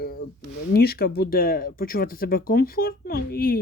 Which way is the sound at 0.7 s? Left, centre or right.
Left.